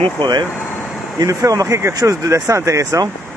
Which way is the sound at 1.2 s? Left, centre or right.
Right.